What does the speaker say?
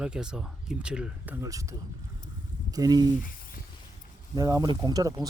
이렇게 해서 김치를 담글 수도. 괜히 내가 아무리 공짜로 봉사.